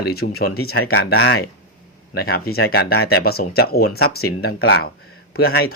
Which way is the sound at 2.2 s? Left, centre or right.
Left.